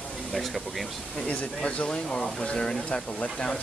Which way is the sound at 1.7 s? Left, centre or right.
Left.